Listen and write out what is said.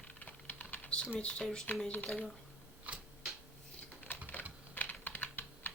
W sumie tutaj już nie będzie tego.